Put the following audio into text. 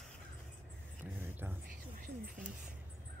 Look at it down. She's washing her face.